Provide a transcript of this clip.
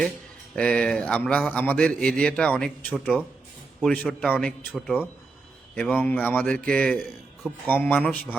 আমরা আমাদের এরিয়াটা অনেক ছোট, পরিসরটা অনেক ছোট এবং আমাদেরকে খুব কম মানুষ।